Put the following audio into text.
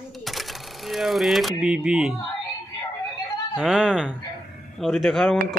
और एक बीबी। हाँ, और देखा।